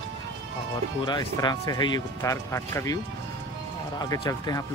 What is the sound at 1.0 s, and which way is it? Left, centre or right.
Speech, centre.